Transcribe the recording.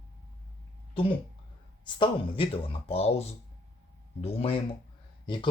Тому ставимо відео на паузу, думаємо, і коли